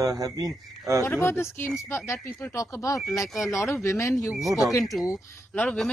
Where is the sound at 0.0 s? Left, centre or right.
Right.